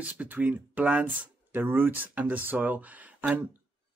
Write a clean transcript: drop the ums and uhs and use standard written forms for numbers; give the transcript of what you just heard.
Between plants, the roots and the soil, and